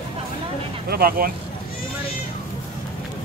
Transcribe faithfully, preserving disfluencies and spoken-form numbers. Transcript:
Berapa bakwan?